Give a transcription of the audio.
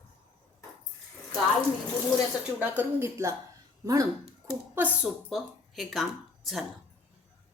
काल मी मुरमुऱ्याचा चिवडा करून घेतला म्हणून खूपच सोपं हे काम झालं.